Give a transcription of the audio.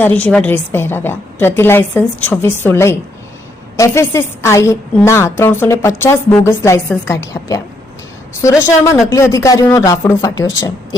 જેવા ડ્રેસ પહેરાવ્યા. પ્રતિ લાયસન્સ 2600 લઈ એફએસએસએઆઈના 350 બોગસ લાયસન્સ કાઢી આપ્યા. સુરત શહેરમાં નકલી અધિકારીઓનો રાફડો ફાટ્યો છે.